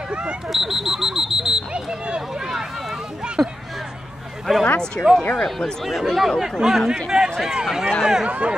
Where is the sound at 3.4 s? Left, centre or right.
Centre.